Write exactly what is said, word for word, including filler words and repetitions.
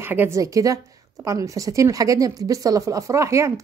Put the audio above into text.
حاجات زي كده. طبعا الفساتين والحاجات دي ما بتلبسها الا في الأفراح يعني.